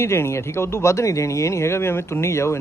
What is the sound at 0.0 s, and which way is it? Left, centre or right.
Speech, left.